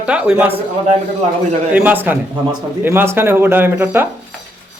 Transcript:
ওই মাছ আমরা ডায়ামিটার লাগাবো এই জায়গায়। এই মাঝখানে। হ্যাঁ, মাঝখান দিয়ে। এই মাঝখানে হবো ডায়ামিটারটা।